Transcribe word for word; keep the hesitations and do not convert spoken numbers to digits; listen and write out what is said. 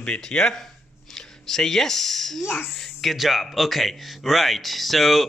Bit, yeah? Say yes. Yes. Good job. Okay, right. So.